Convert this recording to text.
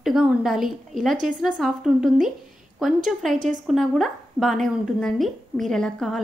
ఉండాలి. ఇలా చేసినా సాఫ్ట్ ఉంటుంది, కొంచెం ఫ్రై చేసుకున్నా కూడా బాగానే ఉంటుందండి. మీరు ఎలా కావాలంటే.